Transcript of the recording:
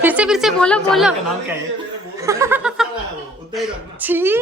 फिर से बोलो बोलो. नाम क्या है? छी.